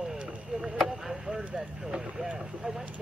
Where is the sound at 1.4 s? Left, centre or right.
Right.